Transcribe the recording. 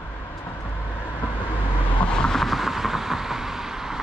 (no speech)